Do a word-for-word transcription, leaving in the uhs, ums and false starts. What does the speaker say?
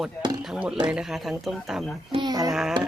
ทั้งหมดเลยนะคะ ทั้งส้มตำปลาร้า